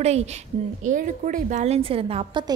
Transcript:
7 கூடை பேலன்ஸ் இருந்த அப்பத்தை.